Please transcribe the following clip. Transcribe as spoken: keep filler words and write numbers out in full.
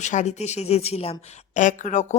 শাড়িতে সেজেছিলাম, একরকম।